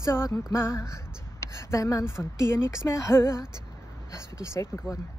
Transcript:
Sorgen gemacht, weil man von dir nichts mehr hört. Das ist wirklich selten geworden.